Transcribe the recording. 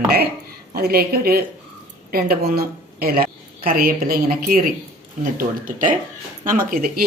അതിലേക്കൊരു 2-3 ഇല കറിവേപ്പില ഇങ്ങനെ കീറി എന്നിട്ട് കൊടുത്തിട്ട് നമുക്കിത് ഈ